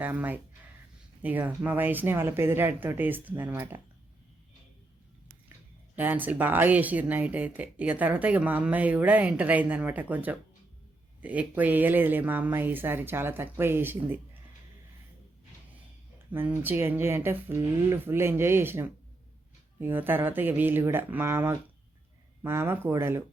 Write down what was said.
అమ్మాయి. ఇక మా వయసునే వాళ్ళ పెదడాడితో వేస్తుంది అనమాట. డ్యాన్సులు బాగా వేసిర్రు నైట్ అయితే. ఇక తర్వాత ఇక మా అమ్మాయి కూడా ఎంటర్ అయిందనమాట. కొంచెం ఎక్కువ వేయలేదులే మా అమ్మాయి, ఈసారి చాలా తక్కువ వేసింది. మంచిగా ఎంజాయ్ అంటే full full enjoy చేసినాం. ఇక తర్వాత ఇక వీళ్ళు కూడా మామ కోడలు.